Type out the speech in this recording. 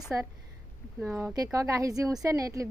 Sir કંઈક અગાહી જેવું છે ને એટલી.